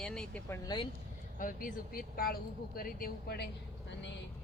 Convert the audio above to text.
એને તે પણ લઈને હવે બીજું પિત્ત પાળ ઊભું કરી દેવું પડે અને.